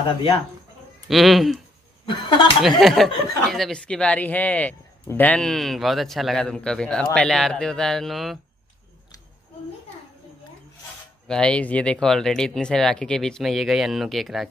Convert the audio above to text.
दिया। अब इसकी बारी है। डन, बहुत अच्छा लगा तुमको भी। अब पहले आरती उतारनो। गाइस ये देखो ऑलरेडी इतनी सारी राखी के बीच में ये गई अन्नू की एक राखी।